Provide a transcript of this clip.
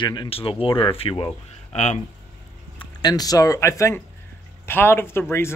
Into the water, if you will. And so I think part of the reason